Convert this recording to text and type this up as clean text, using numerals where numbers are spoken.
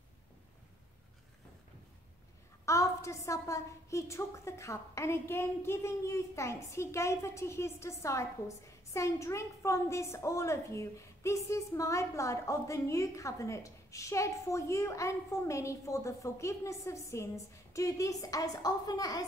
After supper, he took the cup, and again giving you thanks, he gave it to his disciples, saying, "Drink from this, all of you. This is my blood of the new covenant, shed for you and for many for the forgiveness of sins. Do this as often as